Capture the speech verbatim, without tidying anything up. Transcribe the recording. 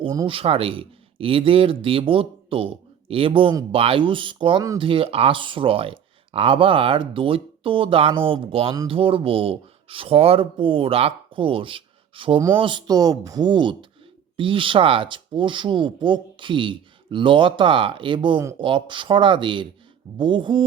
অনুসারে এদের দেবত্ব এবং বায়ুস্কন্ধে আশ্রয়। আবার দৈত্য, দানব, গন্ধর্ব, সর্প, রাক্ষস, সমস্ত ভূত, পিশাচ, পশু, পক্ষী, লতা এবং অপ্সরাদের বহু।